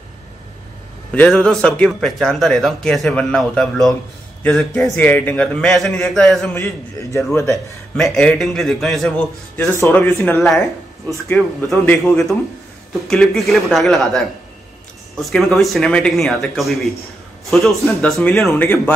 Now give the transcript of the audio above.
जैसे बताऊँ सबकी पहचानता रहता हूँ कैसे बनना होता है ब्लॉग, जैसे कैसे एडिटिंग करते। मैं ऐसे नहीं देखता ऐसे मुझे ज़रूरत है, मैं एडिटिंग के लिए देखता हूँ। जैसे सौरभ जोशी नल्ला है, उसके बताओ देखोगे तुम तो क्लिप की क्लिप उठा के लगाता है, उसके में कभी सिनेमेटिक नहीं आते कभी भी। सोचो उसने 10 मिलियन होने के बाद।